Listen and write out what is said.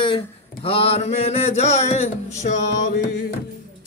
হার মেনে যায় সবই।